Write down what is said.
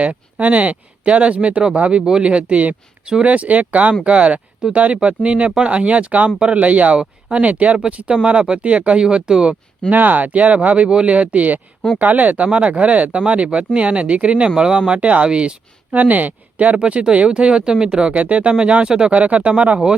અને ત્યારે જ મિત્રો ભાભી બોલી હતી, સુરેશ, એક કામ કર, તું તારી પત્નીને પણ અહીંયા જ કામ પર લઈ આવ. અને ત્યાર પછી તો મારા પતિએ કહ્યું હતું, ના. ત્યારે ભાભી બોલી હતી, હું કાલે તમારા ઘરે તમારી પત્ની અને દીકરીને મળવા માટે આવીશ. અને ત્યાર પછી તો એવું થયું હતું મિત્રો કે તે તમે જાણશો તો ખરેખર તમારા હોશ.